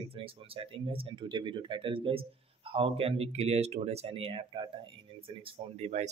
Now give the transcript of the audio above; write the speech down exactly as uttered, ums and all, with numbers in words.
Infinix phone setting guys, and today video title is guys, how can we clear storage any app data in Infinix phone device.